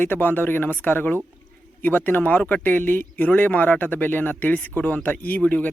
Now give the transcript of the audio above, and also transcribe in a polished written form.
ರೈತ ಬಾಂಧವರಿಗೆ ನಮಸ್ಕಾರಗಳು. ಇವತ್ತಿನ ಮಾರುಕಟ್ಟೆಯಲ್ಲಿ ಈರುಳ್ಳಿ ಮಾರಾಟದ ಬೆಲೆಯನ್ನು ತಿಳಿಸಿಕೊಡುವಂಥ ಈ ವಿಡಿಯೋಗೆ.